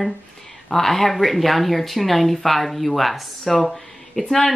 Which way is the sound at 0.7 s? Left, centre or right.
Centre.